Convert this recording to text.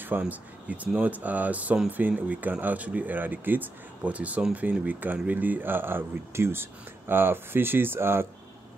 Farms. It's not something we can actually eradicate, but it's something we can really reduce. Fishes are.